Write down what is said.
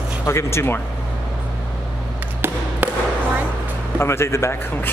I'll give him two more. One. I'm going to take the back.